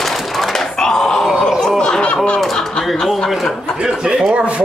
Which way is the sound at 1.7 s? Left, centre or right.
Left.